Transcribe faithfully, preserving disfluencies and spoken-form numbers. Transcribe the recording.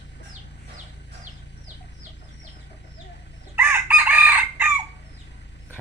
(no speech)